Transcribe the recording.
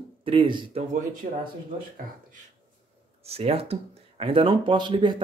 13. Então vou retirar essas duas cartas, certo? Ainda não posso libertar.